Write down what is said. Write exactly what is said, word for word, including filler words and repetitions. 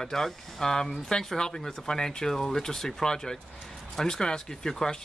Doug. Um, thanks for helping with the financial literacy project. I'm just going to ask you a few questions.